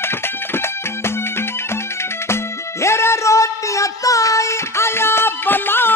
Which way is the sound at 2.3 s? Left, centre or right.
Left.